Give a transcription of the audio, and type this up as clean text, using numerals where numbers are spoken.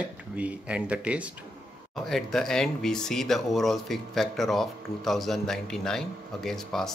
We end the test. Now at the end we see the overall fit factor of 2099 against pass.